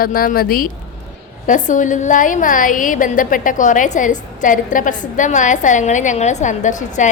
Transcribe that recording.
നടന്നാൽ മതി. റസൂലുള്ളാഹിയുമായി ബന്ധപ്പെട്ട കുറേ ചരിത്ര പ്രസിദ്ധമായ സ്ഥലങ്ങൾ ഞങ്ങൾ സന്ദർശിച്ചായിരുന്നു.